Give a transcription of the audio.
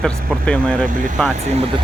Спортивної реабілітації.